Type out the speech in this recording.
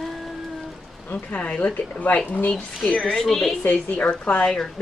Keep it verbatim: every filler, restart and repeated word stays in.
Okay, look at, wait, you need to scoot just a little bit, Susie, or Clay, or.